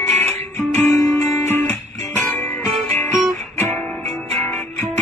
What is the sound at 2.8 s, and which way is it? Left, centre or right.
Music, left.